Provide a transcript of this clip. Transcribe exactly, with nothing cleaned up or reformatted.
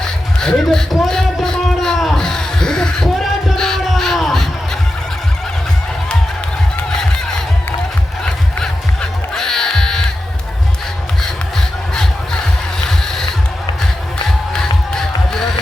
ഇത് പോരാട്ടമാണ്, ഇത് പോരാട്ടമാണ്.